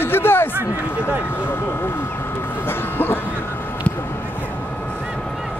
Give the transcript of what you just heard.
Кидайся!